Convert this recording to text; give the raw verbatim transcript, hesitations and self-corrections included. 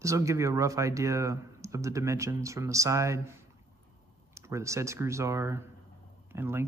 This will give you a rough idea of the dimensions from the side, where the set screws are, and length.